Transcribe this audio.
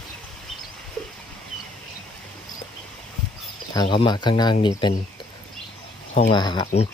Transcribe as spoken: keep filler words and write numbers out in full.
ทางเข้ามาข้างล่างนี่เป็น ห้องอาหาร